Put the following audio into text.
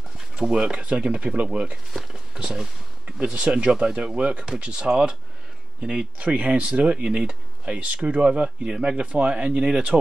For work, so I give them to people at work, because there's a certain job they do at work which is hard. You need three hands to do it. You need a screwdriver, you need a magnifier, and you need a tool.